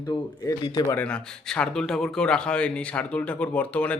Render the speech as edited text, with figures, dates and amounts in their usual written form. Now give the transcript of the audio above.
কিন্তু এ দিতে পারে না। শার্দুল ঠাকুরকেও রাখা হয়নি। শার্দুল ঠাকুর বর্তমানে।